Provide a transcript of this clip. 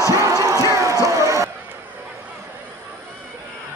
Changing territory.